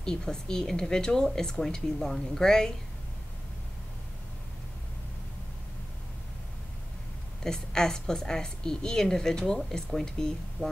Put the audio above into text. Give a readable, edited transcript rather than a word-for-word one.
E plus E individual is going to be long and gray. This S plus S E E individual is going to be long.